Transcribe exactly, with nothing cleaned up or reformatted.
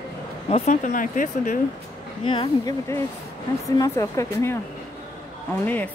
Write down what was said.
Well, something like this will do. Yeah, I can give it this. I see myself cooking here on this.